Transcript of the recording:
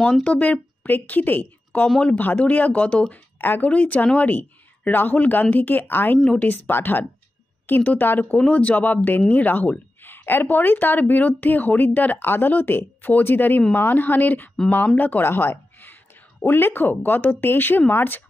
মন্তব্যের প্রেক্ষিতেই কমল ভাদুরিয়া গত 11ই জানুয়ারি রাহুল গান্ধীকে আইন নোটিশ পাঠান, কিন্তু তার কোনো জবাব দেননি রাহুল। এরপরই তার বিরুদ্ধে হরিদ্বার আদালতে ফৌজদারি মানহানির মামলা করা হয়। উল্লেখ্য, গত 23শে মার্চ।